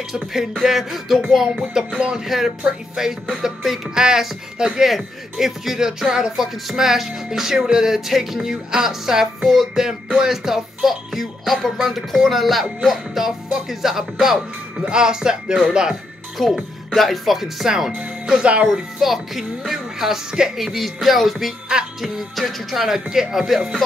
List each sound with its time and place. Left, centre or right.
0.1 s music: centre
1.6 s speech: centre
16.3 s music: centre
17.9 s speech: centre
18.9 s speech: centre
20.5 s music: centre